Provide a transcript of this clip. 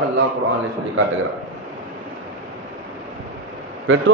அல்லாஹ் குர்ஆனிலே சொல்லி காட்டுகிறான். பெற்றோர்.